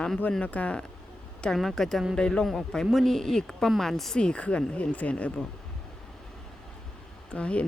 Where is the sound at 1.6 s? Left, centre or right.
Centre.